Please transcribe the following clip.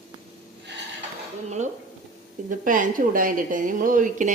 നമ്മൾ ഇത് പാൻ ചൂടായിട്ട് നമ്മൾ ഒഴിക്കണ.